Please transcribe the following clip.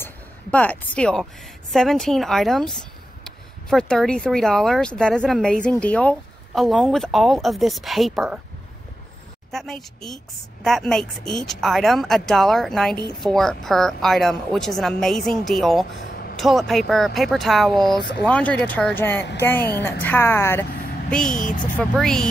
But still, 17 items for $33. That is an amazing deal, along with all of this paper. That makes each item $1.94 per item, which is an amazing deal. Toilet paper, paper towels, laundry detergent, Gain, Tide, beads, Febreze.